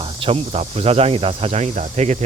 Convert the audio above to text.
전부 다 부사장이다 사장이다 되게.